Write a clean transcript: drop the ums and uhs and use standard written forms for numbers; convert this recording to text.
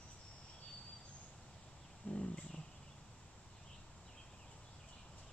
I know.